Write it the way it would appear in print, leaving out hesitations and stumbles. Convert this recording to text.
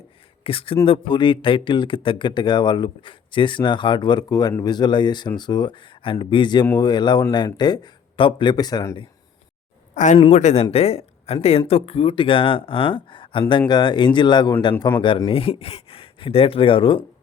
కిష్కింధపురి టైటిల్కి తగ్గట్టుగా వాళ్ళు చేసిన hard work and visualizations and BGM ఎలా ఉన్నాయంటే టాప్ లేపేశారండి. అండ్ ఇంకోటి ఏంటంటే, అంటే ఎంతో క్యూట్గా అందంగా ఏంజిల్ లాగా ఉండే అనుపమ గారిని డైరెక్టర్ గారు.